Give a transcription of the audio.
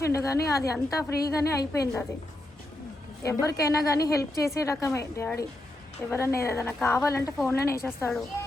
కానీ అది అంతా ఫ్రీగానే అయిపోయింది. అది ఎవరికైనా కానీ హెల్ప్ చేసే రకమే డాడీ. ఎవరన్నా ఏదైనా కావాలంటే ఫోన్లోనే వేసేస్తాడు.